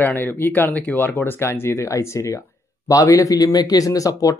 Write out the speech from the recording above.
ആണെങ്കിലും ഈ കാണുന്ന QR code scan ചെയ്ത് അയച്ചു തരിക. ഭാവിയിലെ ഫിലിം മേക്കേഴ്സിന്റെ സപ്പോർട്ട്.